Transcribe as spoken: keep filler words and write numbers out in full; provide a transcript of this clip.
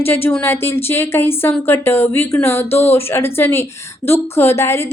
जीवनातील जे काही संकट, विघ्न, दोष, अडचणी, दुःख, दारिद्र्य.